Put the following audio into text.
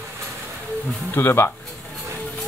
To the back.